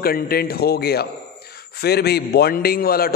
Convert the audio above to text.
Content हो गया, फिर भी बॉन्डिंग वाला।